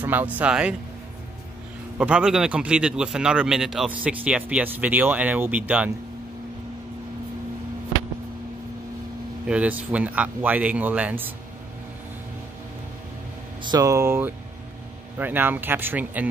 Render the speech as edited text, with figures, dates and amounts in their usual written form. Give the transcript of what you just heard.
From outside. We're probably going to complete it with another minute of 60 FPS video and it will be done. Here it is when wide angle lens. So right now I'm capturing an